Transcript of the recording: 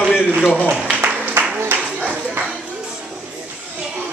Ready to go home.